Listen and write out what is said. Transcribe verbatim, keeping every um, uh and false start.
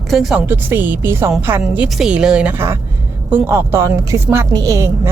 เครื่อง สองจุดสี่ ปี สองพันยี่สิบสี่ เลยนะคะ เพิ่งออกตอนคริสต์มาสนี้เองนะ